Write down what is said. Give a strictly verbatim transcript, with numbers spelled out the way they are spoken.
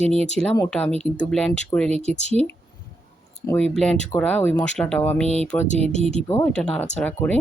নিয়েছিলাম, ওটা আমি কিন্তু ব্লেন্ড করে রেখেছি। ওই ব্লেন্ড করা ওই মশলাটাও আমি এই পর্যায়ে দিয়ে দিব, এটা নাড়াচাড়া করে।